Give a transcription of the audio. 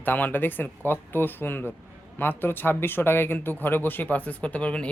দামানটা দেখছেন কত সুন্দর, মাত্র 2600 টাকায় কিন্তু ঘরে বসেই পারচেস করতে পারবেন।